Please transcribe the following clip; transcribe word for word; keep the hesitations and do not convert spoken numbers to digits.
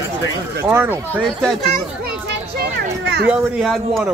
Arnold, pay attention. Pay attention or you're out. We already had one.